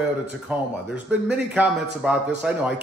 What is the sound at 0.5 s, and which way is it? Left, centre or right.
Speech, centre.